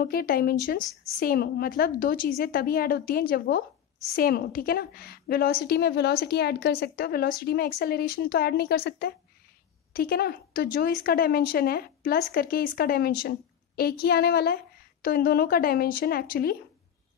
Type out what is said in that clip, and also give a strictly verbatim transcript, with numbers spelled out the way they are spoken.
के dimensions same हो, मतलब दो चीज़ें तभी ऐड होती हैं जब वो सेम हो, ठीक है ना। वेलोसिटी में वेलोसिटी ऐड कर सकते हो, वेलोसिटी में एक्सेलरेशन तो ऐड नहीं कर सकते, ठीक है ना। तो जो इसका डायमेंशन है प्लस करके इसका डायमेंशन एक ही आने वाला है, तो इन दोनों का डायमेंशन एक्चुअली।